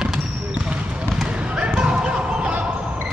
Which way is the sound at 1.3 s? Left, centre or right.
Right.